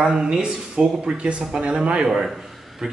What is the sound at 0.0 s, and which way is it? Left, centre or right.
Speech, centre.